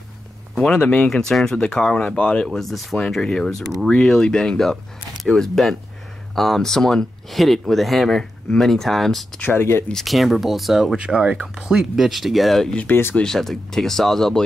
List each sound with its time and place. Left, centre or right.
0.6 s speech: centre
9.4 s speech: left
10.0 s speech: centre
12.7 s speech: left
13.1 s speech: centre